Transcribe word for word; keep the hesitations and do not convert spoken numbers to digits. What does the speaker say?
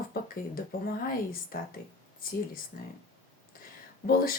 Навпаки, допомагає їй стати цілісною. Бо лише